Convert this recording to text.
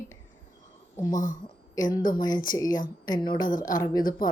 ഉമ്മ, എന്തുമ്മ ഞാൻ ചെയ്യാം? എന്നോട് അറബി ഇത്.